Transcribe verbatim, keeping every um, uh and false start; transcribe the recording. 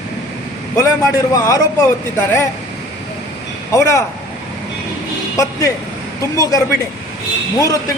ಕೊಲೆ ಮಾಡಿರುವ ಆರೋಪ ಹೊತ್ತಿದ್ದಾರೆ. ಅವರ ಪತ್ನಿ ತುಂಬು ಗರ್ಭಿಣಿ, ಮೂರು ತಿಂಗಳು.